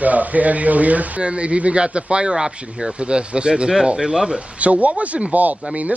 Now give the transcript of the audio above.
Patio here. And they've even got the fire option here for this. That's it. They love it. So what was involved? I mean, this